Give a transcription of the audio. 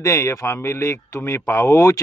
हे फामिलीक तुमी पावोवचें.